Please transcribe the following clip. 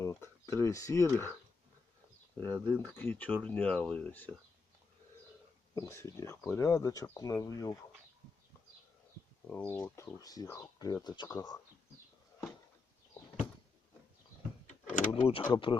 От, три сірих і один такий чорнявий ось. Сьогодні їх порядочок навів. От, у всіх клеточках. Внучка.